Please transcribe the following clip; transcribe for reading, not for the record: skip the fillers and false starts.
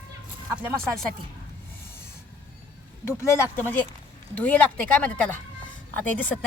आपल्या मसाल्यासाठी. धुपले लागतं, म्हणजे धुये लागते, काय म्हणते त्याला, आता हे दिसत नाही.